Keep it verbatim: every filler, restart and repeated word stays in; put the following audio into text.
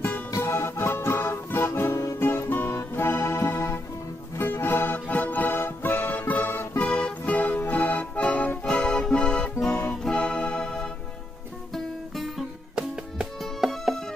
(no speech)